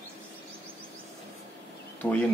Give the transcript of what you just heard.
तो ये।